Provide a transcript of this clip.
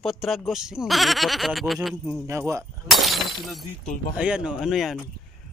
Potragos, hindi Potragos yun. Yawa. Ano sila dito? Baka Ayan oh, ano yan?